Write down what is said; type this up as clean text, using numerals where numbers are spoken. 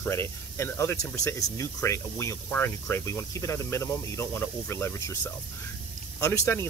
Credit, and the other 10% is new credit when you acquire new credit, but you want to keep it at a minimum and you don't want to over leverage yourself. Understanding